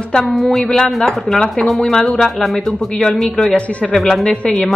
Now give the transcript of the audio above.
Están muy blandas porque no las tengo muy maduras, las meto un poquillo al micro y así se reblandece y es más